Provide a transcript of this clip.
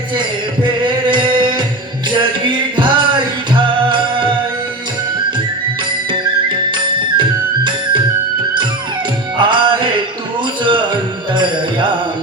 फेरे जगी ठाई ठाई. आहे तूच अंतर्यामी.